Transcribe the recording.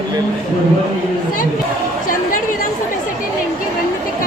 साहेब, चंदगड विधानसभेसाठी नेमकी रणनीती काय?